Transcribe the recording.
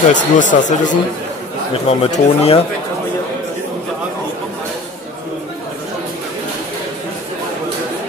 Als nur Star Citizen. Nicht mal mit Ton hier.